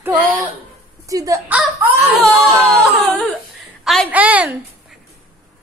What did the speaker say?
Go to the up. Oh! I'm in.